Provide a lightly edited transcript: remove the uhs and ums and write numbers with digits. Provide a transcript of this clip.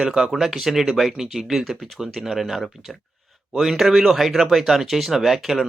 కాకుండా కిషన్ రెడ్డి బయట నుంచి ఇడ్లీలు తెప్పించుకొని తిన్నారని ఆరోపించారు. ఓ ఇంటర్వ్యూలో హైడ్రాపై తాను చేసిన వ్యాఖ్యలను